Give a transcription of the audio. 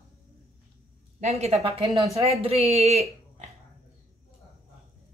Dan kita pakai daun seledri.